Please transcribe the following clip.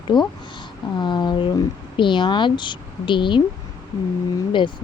আর পেঁয়াজ, ডিম, ব্যাস।